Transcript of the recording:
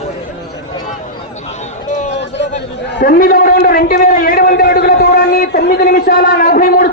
9వ round 2700 అడుగుల దూరాన్ని 9 నిమిషాల 43.